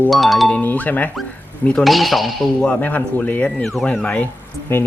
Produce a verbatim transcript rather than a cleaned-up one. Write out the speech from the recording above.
วอยู่ในนี้ใช่ไหม มีตัวนี้มี สอง ตัวแม่พันธุ์ full red นี่ทุกคนเห็นไหมใน